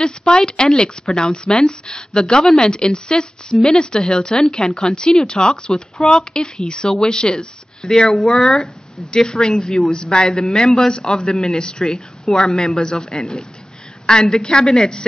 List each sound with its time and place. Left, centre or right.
0.0 s speech: centre